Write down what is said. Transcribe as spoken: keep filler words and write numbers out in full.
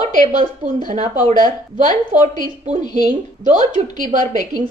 Tablespoon धना powder, one four teaspoon हींग, दो चुटकी भर बेकिंग।